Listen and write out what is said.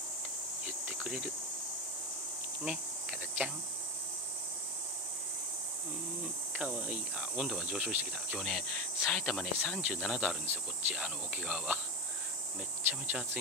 言ってくれる。ね、カロちゃん。かわいい。あ、温度が上昇してきた。今日ね、埼玉ね、37度あるんですよ、こっち、桶川は。めっちゃめちゃ暑い。